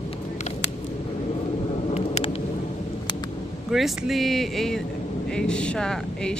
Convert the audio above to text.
Grizzly Asia.